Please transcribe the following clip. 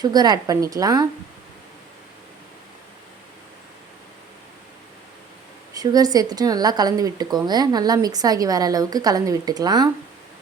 Sugar add பண்ணிக்கலாம். Sugar சேர்த்துட்டு நல்லா கலந்து விட்டுக்கோங்க. நல்லா மிக்ஸ் ஆகி வர அளவுக்கு கலந்து விட்டுக்கலாம்.